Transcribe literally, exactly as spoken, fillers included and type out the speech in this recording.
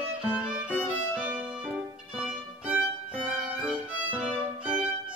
(no speech)